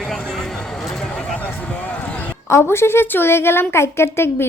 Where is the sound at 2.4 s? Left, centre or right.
Left.